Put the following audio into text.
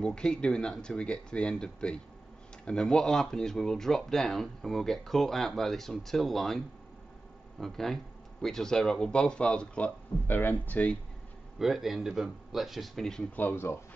We'll keep doing that until we get to the end of B. And then what will happen is we will drop down and we'll get caught out by this until line, okay, which will say, right, well, both files are empty, we're at the end of them, let's just finish and close off.